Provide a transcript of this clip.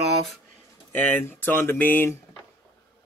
Off, and it's on the main.